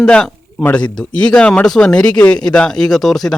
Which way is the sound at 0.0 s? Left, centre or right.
Centre.